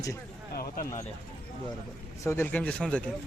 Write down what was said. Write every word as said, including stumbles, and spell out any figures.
होता ना आले. बरं बरं सौद्याला कमी जास्त होऊन जातील.